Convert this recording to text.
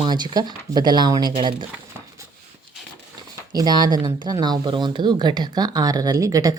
ಸಾಮಾಜಿಕ ಬದಲಾವಣೆಗಳದ್ದು. ಇದಾದ ನಂತರ ನಾವು ಬರುವಂಥದ್ದು ಘಟಕ 6ರಲ್ಲಿ ಘಟಕ.